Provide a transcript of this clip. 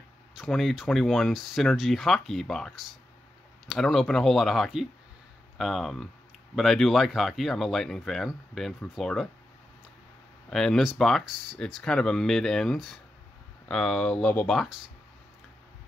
2021 Synergy Hockey box. I don't open a whole lot of hockey, but I do like hockey. I'm a Lightning fan, being from Florida. And this box, it's kind of a mid-end level box.